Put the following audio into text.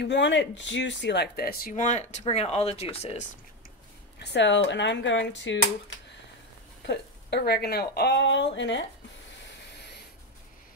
You want it juicy like this. You want to bring out all the juices. So, and I'm going to put oregano all in it.